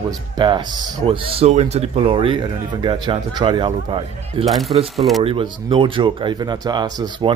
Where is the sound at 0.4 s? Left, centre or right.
Centre.